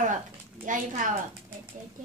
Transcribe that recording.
Up. You got your power up.